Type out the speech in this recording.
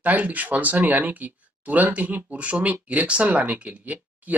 Dysfunction यानी कि तुरंत ही पुरुषों में इरेक्शन लाने के लिए किया।